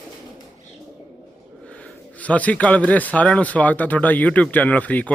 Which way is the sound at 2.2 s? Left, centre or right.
Left.